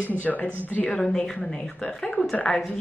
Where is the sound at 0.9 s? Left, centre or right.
Centre.